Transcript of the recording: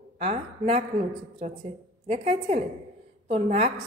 આ નાકનું ચિત્ર છે, દેખાય છે ને? તો નાક.